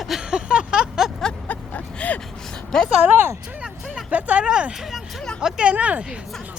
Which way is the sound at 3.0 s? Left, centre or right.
Right.